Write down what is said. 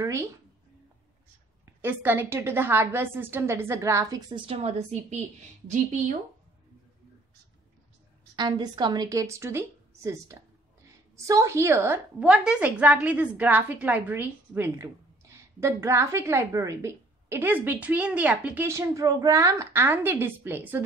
Is connected to the hardware system, that is the graphic system or the GPU, and this communicates to the system. So here, what this exactly this graphic library will do? The graphic library, it is between the application program and the display. So